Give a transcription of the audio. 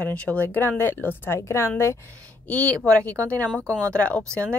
Head and Shoulders grande, los Tide grandes. Y por aquí continuamos con otra opción de